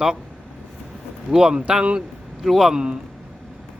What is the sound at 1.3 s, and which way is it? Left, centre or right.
Speech, centre.